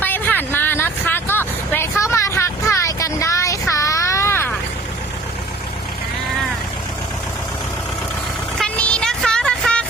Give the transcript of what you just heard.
ไปผ่านมานะคะ ก็แวะเข้ามาทักทายกันได้ค่ะ คันนี้นะคะราคา